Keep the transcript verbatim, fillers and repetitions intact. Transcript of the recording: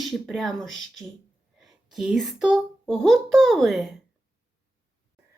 Прянощі. Тісто готове.